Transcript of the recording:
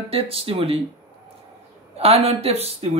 Stimuli, unwanted stimuli.